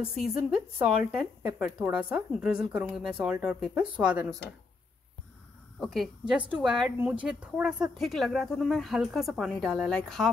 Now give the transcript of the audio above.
Season with salt and pepper, थोड़ा सा drizzle करूँगी मैं सॉल्ट और पेपर स्वाद अनुसार। Okay, just to add, मुझे थोड़ा सा थिक लग रहा था तो मैं हल्का सा पानी डाला, लाइक हाफ।